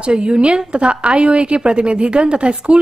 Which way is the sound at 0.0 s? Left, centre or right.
Right.